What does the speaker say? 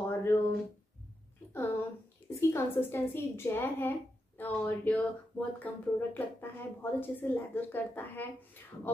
और इसकी consistency jail है और बहुत कम प्रोडक्ट लगता है, बहुत अच्छे से लेदर करता है।